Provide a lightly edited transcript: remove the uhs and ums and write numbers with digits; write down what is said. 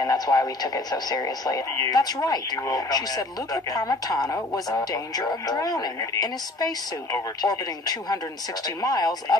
And that's why we took it so seriously. That's right. She said Luca Parmitano was in danger of drowning in his spacesuit, orbiting 260 miles.